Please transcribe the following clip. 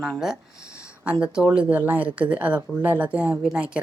அந்த தோல் இதெல்லாம் இருக்குது, அதை ஃபுல்லாக எல்லாத்தையும் வீணாக்கிற.